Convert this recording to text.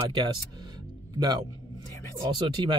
Podcast. No. Damn it. Also, T-Mac.